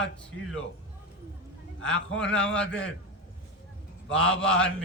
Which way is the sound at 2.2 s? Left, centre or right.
Centre.